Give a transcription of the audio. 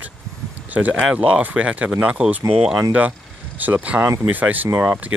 So to add loft, we have to have the knuckles more under, so the palm can be facing more up to get